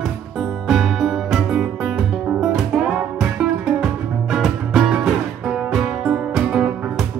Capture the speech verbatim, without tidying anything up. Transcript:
(no speech)